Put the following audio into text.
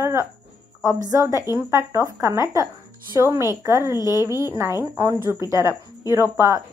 Observe the impact of comet Shoemaker Levy 9 on Jupiter. Europa.